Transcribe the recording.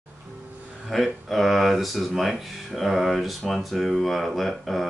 Hi, this is Mike. I just want to let